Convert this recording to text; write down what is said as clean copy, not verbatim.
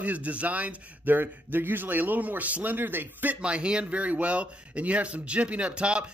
His designs, they're usually a little more slender. They fit my hand very well, and you have some jimping up top.